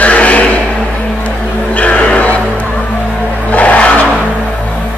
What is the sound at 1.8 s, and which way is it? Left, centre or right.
Music, left.